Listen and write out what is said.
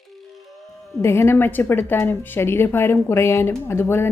ദഹനം മെച്ചപ്പെടുത്താനും ശരീരഭാരം കുറയാനും അതുപോലെ തന്നെ.